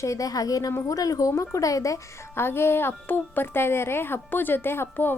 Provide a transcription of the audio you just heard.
ಇದೆ. ಹಾಗೆ ನಮ್ಮ ಊರಲ್ಲಿ ಹೋಮ ಕೂಡ ಇದೆ. ಹಾಗೆ ಅಪ್ಪು ಬರ್ತಾ ಇದ್ದಾರೆ. ಅಪ್ಪು ಜೊತೆ ಅಪ್ಪು.